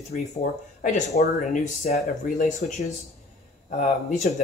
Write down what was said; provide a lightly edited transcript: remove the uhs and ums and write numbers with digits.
3, 4. I just ordered a new set of relay switches. These are the